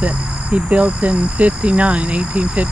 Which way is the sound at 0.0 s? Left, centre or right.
Right.